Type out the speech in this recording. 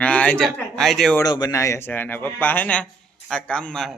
હા, આજે ઓળો બનાવ્યો છે અને પપ્પા હે ને આ કામમાં.